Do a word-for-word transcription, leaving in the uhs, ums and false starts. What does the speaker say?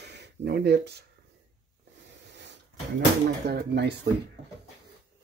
No nips. I never met that nicely.